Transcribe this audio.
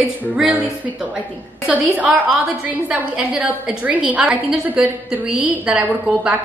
It's really sweet though, I think. So these are all the drinks that we ended up drinking. I think there's a good 3 that I would go back